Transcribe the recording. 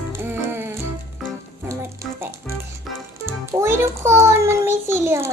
แล้วมาแปะ อุ้ยทุกคนมันมีสีเหลือง